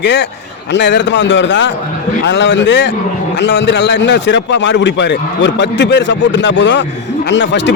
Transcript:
அண்ணன் எதார்த்தமாக வந்தவர் தான். அதனால் வந்து அண்ணன் வந்து நல்லா இன்னும் சிறப்பாக மாடு பிடிப்பார். ஒரு 10 பேர் சப்போர்ட் இருந்தால் போதும், அண்ணன் ஃபஸ்ட்டு.